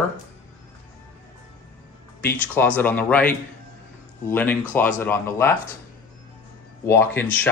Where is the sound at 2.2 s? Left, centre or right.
Centre.